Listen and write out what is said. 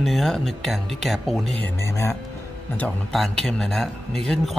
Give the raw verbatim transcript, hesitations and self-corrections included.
เนื้อหนึกแก่งที่แก่ปูนที่เห็นนี่ไหมฮะ มันจะออกน้ำตาลเข้มเลยนะนี่ขึ้น